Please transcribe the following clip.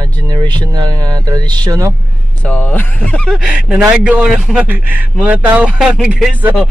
Generational nga tradisyon, no. So nanago ng mga tao, guys. So.